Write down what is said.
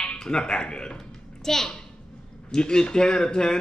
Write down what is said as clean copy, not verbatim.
They're not that good. 10. You 10 out of 10?